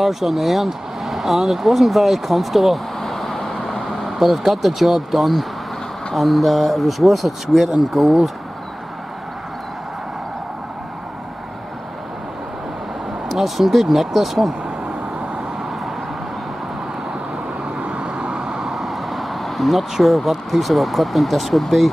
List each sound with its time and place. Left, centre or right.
0.0 s speech: centre
13.3 s speech: centre
17.9 s vehicle: right
18.6 s speech: centre